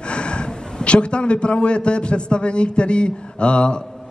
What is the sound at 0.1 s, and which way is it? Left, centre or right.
A man's voice, left.